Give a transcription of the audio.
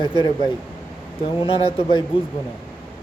করে ভাই। তো ওনারা তো ভাই বুঝবো না।